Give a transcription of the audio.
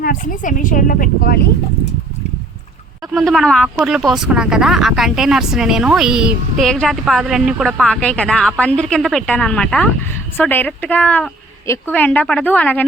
కంటైనర్స్ని semi షేడ్లో పెట్టుకోవాలి. ముందు మనం ఆకుకూరలు పోసుకున్నాం కదా, ఆ కంటైనర్స్ని నేను ఈ తీగజాతి పాదులన్నీ కూడా పాకాయి కదా, ఆ పందిరి కింద పెట్టాను అనమాట. సో డైరెక్ట్గా ఎక్కువ ఎండ పడదు, అలాగని.